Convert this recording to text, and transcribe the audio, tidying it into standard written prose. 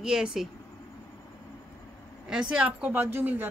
ऐसे ऐसे आपको बाजू मिल जाती।